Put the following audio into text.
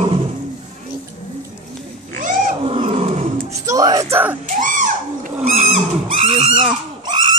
Что это? Не знаю.